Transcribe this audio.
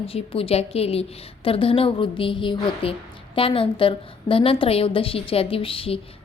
पूजा केली तर धनवृद्धीही होते. त्यानंतर धनत्रयोदशीच्या दिवशी.